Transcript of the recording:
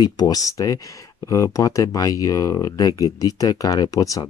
Riposte, poate mai negândite, care pot să